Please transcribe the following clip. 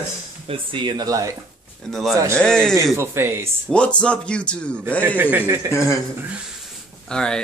Let's see you in the light. In the light. Hey! Your beautiful face. What's up, YouTube? Hey! All right.